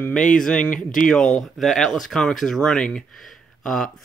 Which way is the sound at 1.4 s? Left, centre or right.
Centre.